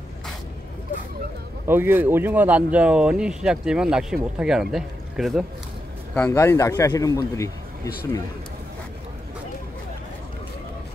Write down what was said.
여기 오징어 난전이 시작되면 낚시 못하게 하는데 그래도 간간히 낚시하시는 분들이 있습니다.